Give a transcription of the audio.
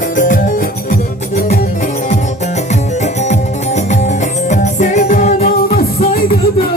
Sevdan olmasaydı.